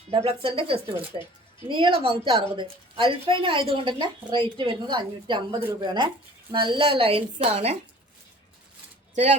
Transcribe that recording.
XXLന്റെ chest width. നീളം വന്നിട്ട് 60. അൽഫൈൻ ആയതുകൊണ്ട് തന്നെ റേറ്റ് വരുന്നത് 550 രൂപയാണ്. നല്ല ലൈൻസ് ആണ്. ചില.